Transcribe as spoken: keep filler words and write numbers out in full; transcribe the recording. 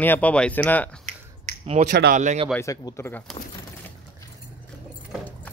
नहीं आपा भाई से ना मोछा डाल लेंगे भाई से कबूतर का।